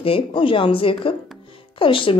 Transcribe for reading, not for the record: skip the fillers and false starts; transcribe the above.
Ekleyip ocağımızı yakıp karıştırmaya.